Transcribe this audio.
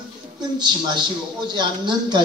끊지 마시고 오지 않는.